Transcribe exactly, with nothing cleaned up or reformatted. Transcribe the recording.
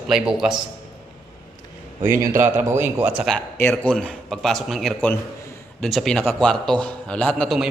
Supply bukas. O yun yung tratrabahuin ko at saka aircon. Pagpasok ng aircon dun sa pinakakwarto. Lahat na to may